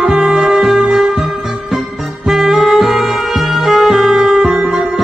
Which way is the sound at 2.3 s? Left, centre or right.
Centre.